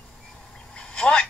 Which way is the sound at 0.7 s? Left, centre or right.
Centre.